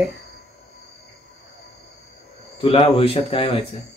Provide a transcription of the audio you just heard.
तुला भविष्यात काय व्हायचं?